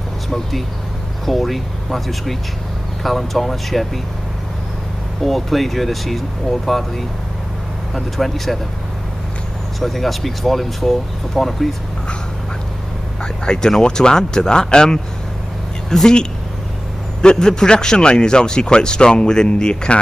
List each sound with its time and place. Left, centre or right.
1.2 s speech: centre
5.2 s speech: centre
9.8 s speech: centre
13.2 s speech: centre
17.2 s a man's voice: centre